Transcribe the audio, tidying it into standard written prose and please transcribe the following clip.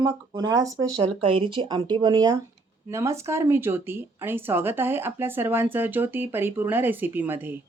मग उन्हाळा स्पेशल कैरीची आमटी बनवूया. नमस्कार, मी ज्योती आणि स्वागत आहे आपल्या सर्वांचं ज्योती परिपूर्ण रेसिपीमध्ये.